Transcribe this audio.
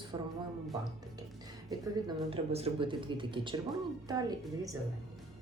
Сформуємо бантики. Відповідно, нам треба зробити дві такі червоні деталі і дві зелені.